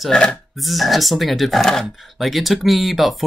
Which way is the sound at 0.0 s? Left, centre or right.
Centre.